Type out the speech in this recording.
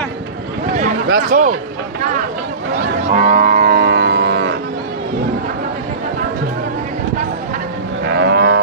ব্যস্ত।